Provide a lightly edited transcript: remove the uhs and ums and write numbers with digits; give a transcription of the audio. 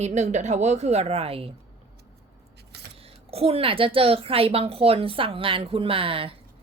นิดนึง The Tower คืออะไร คุณอาจจะเจอใครบางคนสั่งงานคุณมา